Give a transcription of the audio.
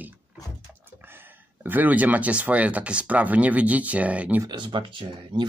Wy ludzie macie swoje takie sprawy, nie widzicie, nie, zobaczcie, nie.